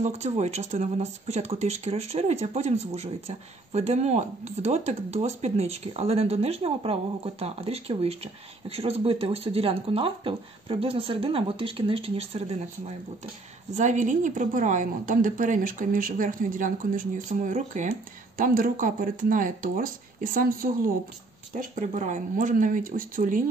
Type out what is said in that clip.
Локтьової частини вона спочатку трішки розширюється, а потім звужується. Ведемо в дотик до спіднички, але не до нижнього правого кута, а трішки вище. Якщо розбити ось цю ділянку навпіл, приблизно середина або трішки нижче, ніж середина це має бути. Зайві лінії прибираємо, там, де переміжка між верхньою ділянкою і нижньою самої руки, там, де рука перетинає торс, і сам суглоб теж прибираємо. Можемо навіть ось цю лінію.